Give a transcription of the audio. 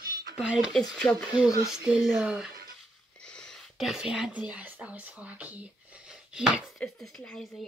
Bald ist hier pure Stille. Der Fernseher ist aus, Forky. Jetzt ist es leise.